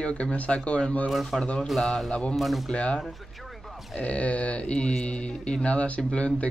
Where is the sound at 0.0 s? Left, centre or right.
Left.